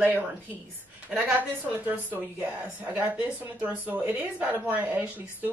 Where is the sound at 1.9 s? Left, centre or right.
Right.